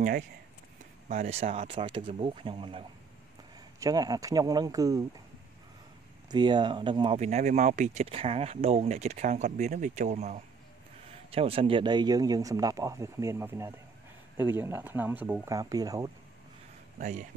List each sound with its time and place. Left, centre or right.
1.0 s speech: right
3.8 s speech: centre
6.3 s speech: centre
17.0 s speech: right